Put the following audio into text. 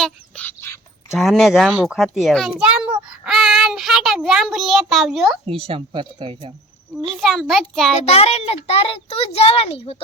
જાને જાંબુ ખાતી આવજે. જાંબુ આન હાટક જાંબુ લેતા આવજો. નિશામ ફરતો છે. ગીસામ બચ્ચા. તારે ને તારે તું જ જવાની.